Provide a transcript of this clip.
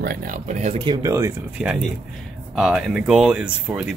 Right now, but it has the capabilities of a PID. And the goal is for the